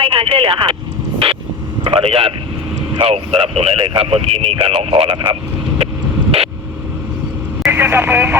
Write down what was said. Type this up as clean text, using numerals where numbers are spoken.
ให้การช่วยเหลือค่ะ ขออนุญาตเข้าสนับสนุนได้เลยครับ เมื่อกี้มีการร้องขอแล้วครับ ดับเพลิง